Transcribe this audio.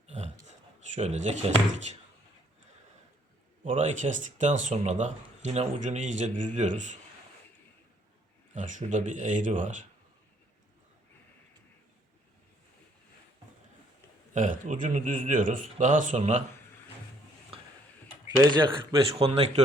Evet. Şöylece kestik. Orayı kestikten sonra da yine ucunu iyice düzlüyoruz. Yani şurada bir eğri var. Evet, ucunu düzlüyoruz. Daha sonra RJ45 konnektör.